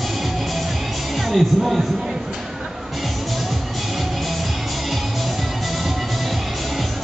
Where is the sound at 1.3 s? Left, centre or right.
Centre.